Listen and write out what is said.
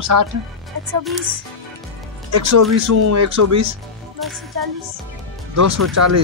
60. 120. 120 120. 240. 240.